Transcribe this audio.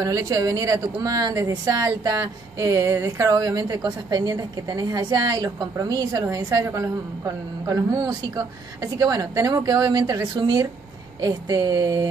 Bueno, el hecho de venir a Tucumán desde Salta, dejar obviamente cosas pendientes que tenés allá y los compromisos, los ensayos con los músicos. Así que bueno, tenemos que obviamente resumir.